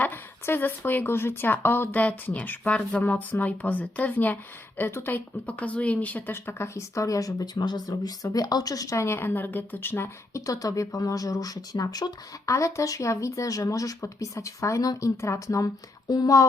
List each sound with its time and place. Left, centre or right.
0.0 s speech: left
2.0 s speech: left
4.8 s speech: left
5.1 s a woman's voice: left
9.0 s a woman's voice: left
10.4 s speech: left
12.5 s a woman's voice: left
15.5 s speech: left